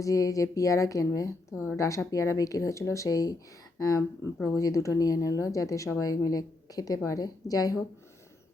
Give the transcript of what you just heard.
যে পেয়ারা কিনবে, তো ডাসা পেয়ারা বিক্রি হয়েছিলো, সেই প্রভুজি দুটো নিয়ে নিল যাতে সবাই মিলে খেতে পারে। যাই হোক।